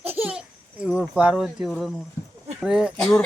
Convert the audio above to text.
ಇವ್ರು ಪಾರ್ವತಿ ಇವರು ನೋಡ್ರಿ. ಇವ್ರು.